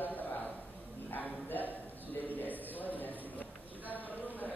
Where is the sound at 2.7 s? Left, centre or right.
Left.